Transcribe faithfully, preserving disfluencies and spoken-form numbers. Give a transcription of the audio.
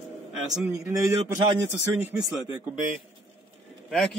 A já jsem nikdy nevěděl pořádně, co si o nich myslet, jakoby na jaký